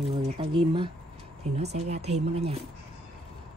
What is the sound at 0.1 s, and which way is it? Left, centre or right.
Speech, centre.